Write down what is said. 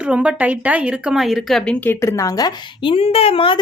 ரொம்ப டைட்டாக இறுக்கமாக இருக்குது அப்படின்னு கேட்டிருந்தாங்க. இந்த மாதிரி.